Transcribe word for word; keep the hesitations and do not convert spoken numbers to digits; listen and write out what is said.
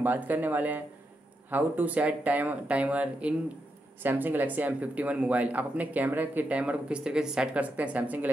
बात करने वाले हैं how to set time timer in Samsung Galaxy M fifty one mobile. आप अपने कैमरा के टाइमर को किस तरीके से सेट कर सकते हैं सैमसंग।